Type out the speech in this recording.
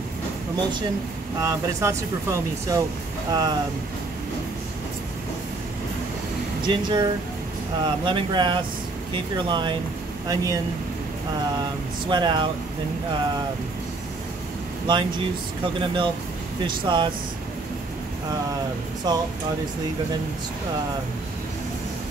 Emulsion, but it's not super foamy. So ginger, lemongrass, kaffir lime, onion, sweat out, then lime juice, coconut milk, fish sauce, salt, obviously, but then.